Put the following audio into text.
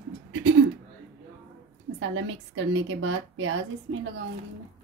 मसाला mix करने के बाद प्याज इसमें लगाऊंगी मैं।